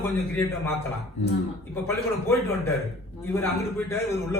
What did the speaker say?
கொஞ்சம் கிரியேட்டா மாத்தலாம். இப்ப பள்ளிக்கூடம் போயிட்டு வந்துட்டாரு, இவர் அங்கிட்டு போயிட்டாரு, இவர் உள்ள.